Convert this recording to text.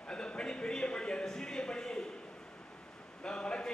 அந்த பணி பெரிய பணி. அந்த சீரிய பணியை நாம் மறக்க.